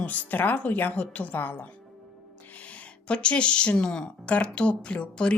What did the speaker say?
Страву я готувала. Почищену картоплю.